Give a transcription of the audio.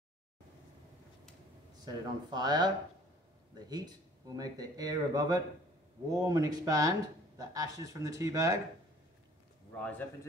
Set it on fire. The heat will make the air above it warm and expand. The ashes from the tea bag rise up into